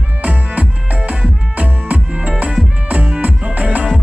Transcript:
No te lo